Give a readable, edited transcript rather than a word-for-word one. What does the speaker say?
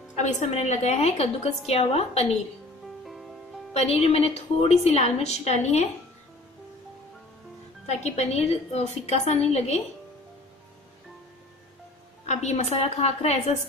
अब इसमें मैंने लगाया है कद्दूकस किया हुआ पनीर। पनीर में मैंने थोड़ी सी लाल मिर्च डाली है ताकि पनीर फीका सा नहीं लगे। अब ये मसाला खाखरा एज अ